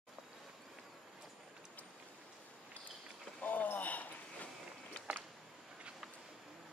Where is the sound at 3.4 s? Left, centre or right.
Left.